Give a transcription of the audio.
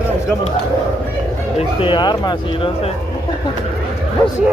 Buscamos. Armas y no sé.